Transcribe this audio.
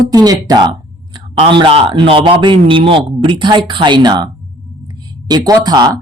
তিনেরটা, আমরা নবাবের নিমক বৃথায় খাই না, একথা।